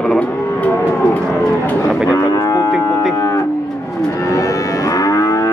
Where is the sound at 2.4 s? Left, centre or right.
Left.